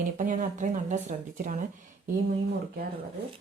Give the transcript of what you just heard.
ഇനിയിപ്പം ഞാൻ അത്രയും നല്ല ശ്രദ്ധിച്ചിട്ടാണ് ഈ മീൻ മുറിക്കാറുള്ളത്.